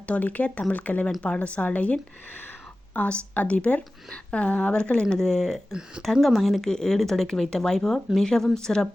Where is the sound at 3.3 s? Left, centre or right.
Left.